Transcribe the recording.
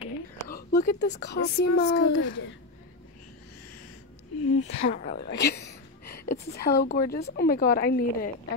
Look at this coffee mug. Good. I don't really like it. It says hello gorgeous. Oh my god, I need it.